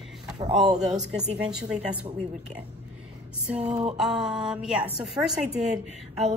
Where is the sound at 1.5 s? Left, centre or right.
Centre.